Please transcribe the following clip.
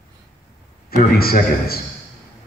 30 seconds.